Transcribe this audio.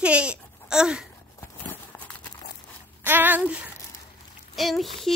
Okay, and in